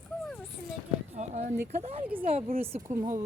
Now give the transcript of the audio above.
Kum havuzuna götürelim. Aa, ne kadar güzel burası kum havuzu.